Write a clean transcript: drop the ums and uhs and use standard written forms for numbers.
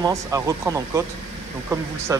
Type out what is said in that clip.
Commence à reprendre en côte. Donc comme vous le savez,